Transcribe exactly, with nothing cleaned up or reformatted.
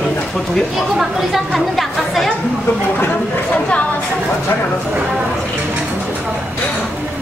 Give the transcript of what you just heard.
이거 막걸리잔 갔는데 안 갔어요? 산초 안 왔어?